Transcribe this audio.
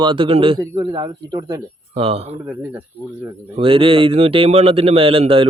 ഭാഗത്തേക്കുണ്ട്. ശരിക്കും രാവിലെ തീറ്റ കൊടുത്തല്ലേ? ആ. അങ്ങോട്ട് വരുന്നില്ല, കൂടുതൽ വരുന്നില്ല. ഒരു 250 എണ്ണത്തിന്റെ മേലെ എന്തായാലും.